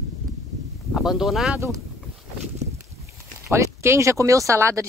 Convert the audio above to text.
Abandonado. Olha, quem já comeu salada de